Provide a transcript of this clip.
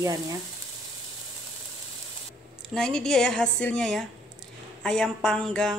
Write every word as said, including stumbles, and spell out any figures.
Ya. Nah, ini dia ya hasilnya ya. Ayam panggang.